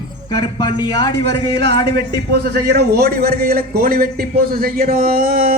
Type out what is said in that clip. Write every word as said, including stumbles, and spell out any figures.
கருப்பண்ணி ஆடி வருகையில ஆடு வெட்டி பூசை செய்யறோம், ஓடி வருகையில கோழி வெட்டி பூசை செய்யறோம்.